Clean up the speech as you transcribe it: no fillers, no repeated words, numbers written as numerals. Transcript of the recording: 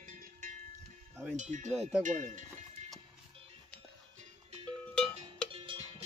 La 23, ¿esta cuál es?